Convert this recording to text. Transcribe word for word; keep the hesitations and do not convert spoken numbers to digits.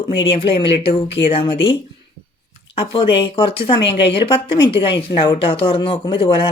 Medium ഫ്ലെയിമിലിട്ട് cook ചെയ്താൽ മതി. അപ്പോൾ ദേ കുറച്ച് സമയം കഴിഞ്ഞ് ഒരു പത്ത് മിനിറ്റ് കഴിഞ്ഞിട്ടുണ്ടാവും കേട്ടോ. തുറന്ന് നോക്കുമ്പോൾ ഇതുപോലെ.